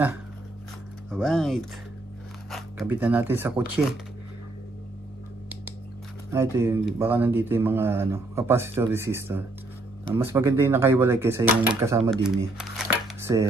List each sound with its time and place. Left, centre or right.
1.1 s speech: centre
6.3 s speech: centre